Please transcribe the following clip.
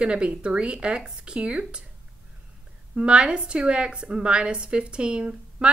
Going to be 3x cubed minus 2x minus 15 minus